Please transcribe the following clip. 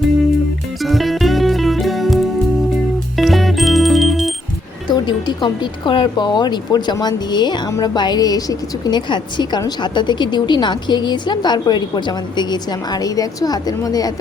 তো duty complete করার পর রিপোর্ট জমা দিয়ে আমরা বাইরে এসে কিছু কিনে খাচ্ছি, কারণ 7টা থেকে ডিউটি না খেয়ে গিয়েছিলাম, তারপরে রিপোর্ট জমা দিতে গিয়েছিলাম। আর এই দেখছো হাতের মধ্যে এত।